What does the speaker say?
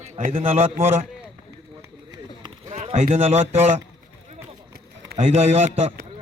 5:43, 5:47, 5:50.